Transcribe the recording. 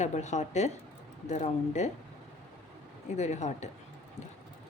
Double heart, ഇത് round, ഇതൊരു heart.